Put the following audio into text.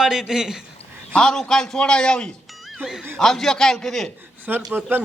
પાડી હતી. સારું, કાલ છોડાઈ આવીશ. આવજે કાલ ઘરે. સરપંચ.